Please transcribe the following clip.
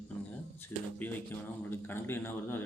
பண்ணுங்கள். ஸோ இதை அப்படியே வைக்க வேணாம். உங்களுடைய கணக்கில் என்ன வருதோ அதை.